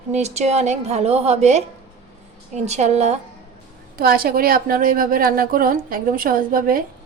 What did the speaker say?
নিশ্চয়ই অনেক ভালো হবে ইনশাল্লাহ। তো আশা করি আপনারাও এইভাবে রান্না করুন একদম সহজভাবে।